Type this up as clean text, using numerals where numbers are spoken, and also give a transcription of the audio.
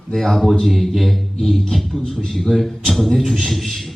내 아버지에게 이 기쁜 소식을 전해 주십시오.